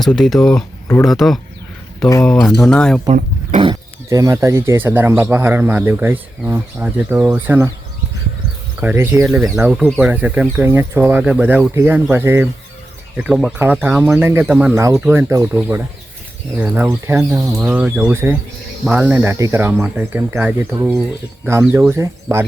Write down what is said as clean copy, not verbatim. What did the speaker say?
સુધી તો રોડ હતો તો વાંધો ના આવ્યો. પણ જય માતાજી, જય સદારામ બાપા, હર હર મહાદેવ. ગાઈસ, આજે તો છે ને ઘરે છીએ એટલે વહેલા ઉઠવું પડે છે, કેમ કે અહીંયા 6 વાગે બધા ઉઠી જાય ને પછી એટલો બખાડો થવા માંડે ને કે તમારે ના ઉઠવું હોય ને તો ઉઠવું પડે. વહેલા ઉઠ્યા ને હવે જવું છે બાલને દાઢી કરવા માટે, કેમ કે આજે થોડું ગામ જવું છે બહાર.